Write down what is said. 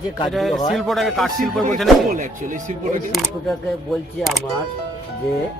যে কাজগুলো হয়, শিল্পটাকে কাঠ শিল্প বলছে নাকি? বলে অ্যাকচুয়ালি এই শিল্পটাকে? শিল্পটাকে বলছি আমার যে।